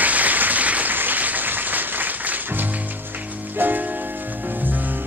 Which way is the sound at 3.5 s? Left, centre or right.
Right.